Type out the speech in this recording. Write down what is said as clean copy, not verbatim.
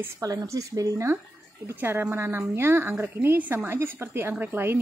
Phalaenopsis bellina. Jadi cara menanamnya anggrek ini sama aja seperti anggrek lain.